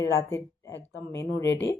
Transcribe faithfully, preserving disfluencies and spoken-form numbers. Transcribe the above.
রাতের একদম menu ready.